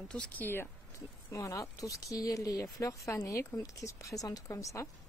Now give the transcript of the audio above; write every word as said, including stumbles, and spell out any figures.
Tout ce qui est, voilà, tout ce qui est les fleurs fanées, comme, qui se présentent comme ça.